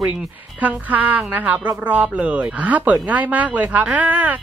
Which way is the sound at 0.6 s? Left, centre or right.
Right.